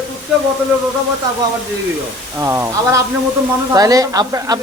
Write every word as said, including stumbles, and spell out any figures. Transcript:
দুধকে বোতলে রোজা তারপর আবার দিয়ে দিল। ও। আবার আপনার মতন মানুষ। তাহলে আপনার।